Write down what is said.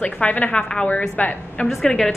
Like 5.5 hours, but I'm just gonna get a